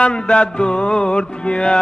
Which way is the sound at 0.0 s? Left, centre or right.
Left.